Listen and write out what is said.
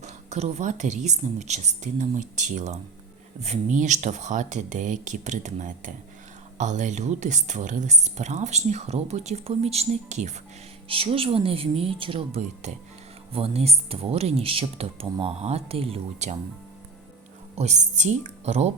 Керувати різними частинами тіла, вміє штовхати деякі предмети. Але люди створили справжніх роботів-помічників. Що ж вони вміють робити? Вони створені, щоб допомагати людям. Ось ці